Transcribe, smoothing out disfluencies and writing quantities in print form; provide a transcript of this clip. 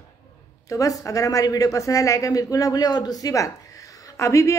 तो बस अगर हमारी वीडियो पसंद आए लाइक करना बिल्कुल ना भूले। और दूसरी बात, अभी भी।